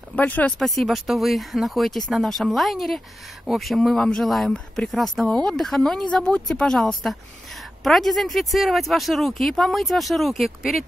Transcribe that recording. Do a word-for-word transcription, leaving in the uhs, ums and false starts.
Большое спасибо, что вы находитесь на нашем лайнере. В общем, мы вам желаем прекрасного отдыха, но не забудьте, пожалуйста, продезинфицировать ваши руки и помыть ваши руки перед